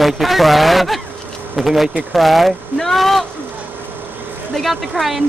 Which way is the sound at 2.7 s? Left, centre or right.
Centre.